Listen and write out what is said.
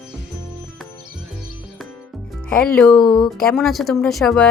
Hello, কেমন আছো তোমরা সবাই?